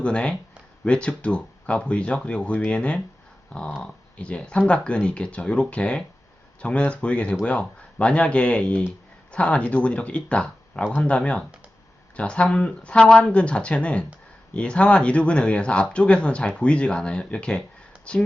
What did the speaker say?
근의 외측두가 보이죠? 그리고 그 위에는 이제 삼각근이 있겠죠. 이렇게 정면에서 보이게 되고요. 만약에 이 상완 이두근이 이렇게 있다 라고 한다면, 자, 상완근 자체는 이 상완 이두근에 의해서 앞쪽에서는 잘 보이지가 않아요. 이렇게.